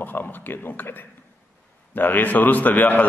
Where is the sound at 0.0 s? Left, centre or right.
Left.